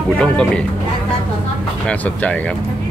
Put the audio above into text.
อูด้งก็มี น่าสนใจครับ